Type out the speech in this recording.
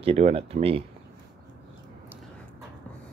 You're doing it to me.